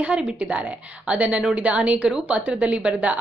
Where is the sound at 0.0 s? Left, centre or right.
Right.